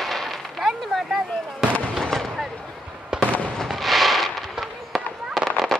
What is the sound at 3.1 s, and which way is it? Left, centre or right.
Fireworks, right.